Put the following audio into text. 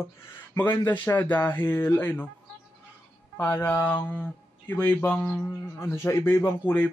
Maganda siya dahil, ayun no, parang iba-ibang, ano siya, iba-ibang kulay.